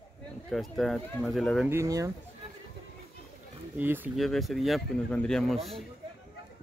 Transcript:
Acá está más de la vendimia. Y si llueve ese día, pues nos vendríamos.